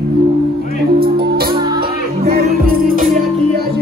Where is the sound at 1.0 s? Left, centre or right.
Right.